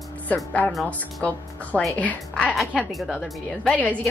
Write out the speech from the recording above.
So, I don't know, sculpt clay. I can't think of the other mediums. But anyways, you get